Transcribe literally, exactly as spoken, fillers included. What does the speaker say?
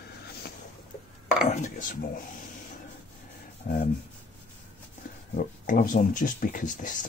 I have to get some more. Um, I've got gloves on just because this